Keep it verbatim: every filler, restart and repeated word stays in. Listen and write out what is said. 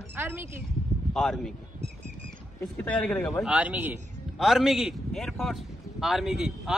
Army की। Army की। किसकी तैयारी करेगा भाई? आर्मी की। आर्मी की। Air force. Army की।